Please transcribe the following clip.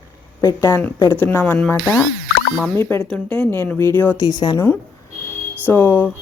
పెడుతున్నాం అన్నమాట. మమ్మీ పెడుతుంటే నేను వీడియో తీశాను. సో.